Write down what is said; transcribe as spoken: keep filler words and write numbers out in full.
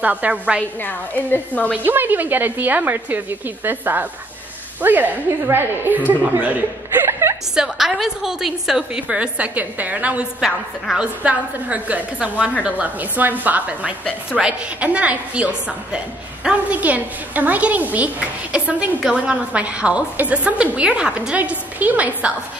Out there right now in this moment. You might even get a D M or two if you keep this up. Look at him, he's ready. I'm ready. So I was holding Sophie for a second there and I was bouncing her. I was bouncing her good because I want her to love me. So I'm bopping like this, right? And then I feel something. And I'm thinking, am I getting weak? Is something going on with my health? Is there something weird happened? Did I just pee myself?